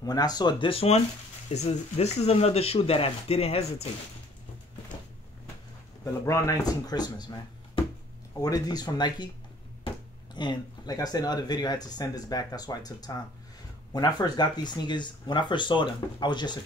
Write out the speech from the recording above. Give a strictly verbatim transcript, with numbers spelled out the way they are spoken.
When I saw this one, this is, this is another shoe that I didn't hesitate. The LeBron nineteen Christmas, man. I ordered these from Nike. And like I said in the other video, I had to send this back. That's why it took time. When I first got these sneakers, when I first saw them, I was just